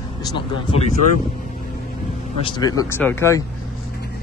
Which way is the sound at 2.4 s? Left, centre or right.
Centre.